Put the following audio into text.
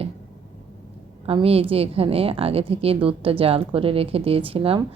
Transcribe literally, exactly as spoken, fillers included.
আমি এই যে এখানে আগে থেকে দুধটা জাল করে রেখে দিয়েছিলাম।